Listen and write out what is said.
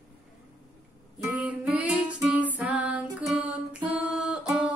23 Nisan kutlu.